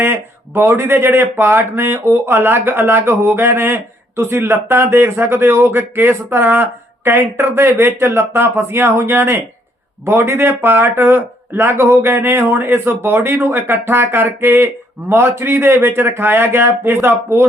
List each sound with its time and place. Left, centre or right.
0.0 s speech: right